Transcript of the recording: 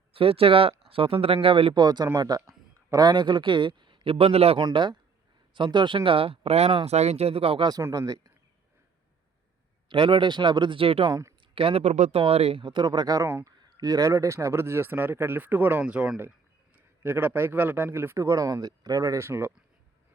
స్వేచ్ఛగా స్వతంత్రంగా వెళ్ళిపోవచ్చు అనమాట. ప్రయాణికులకి ఇబ్బంది లేకుండా సంతోషంగా ప్రయాణం సాగించేందుకు అవకాశం ఉంటుంది. రైల్వే స్టేషన్లు అభివృద్ధి చేయటం కేంద్ర ప్రభుత్వం వారి ఉత్తర్వు ప్రకారం ఈ రైల్వే స్టేషన్ అభివృద్ధి చేస్తున్నారు. ఇక్కడ లిఫ్ట్ కూడా ఉంది చూడండి. ఇక్కడ పైకి వెళ్ళటానికి లిఫ్ట్ కూడా ఉంది రైల్వే స్టేషన్లో.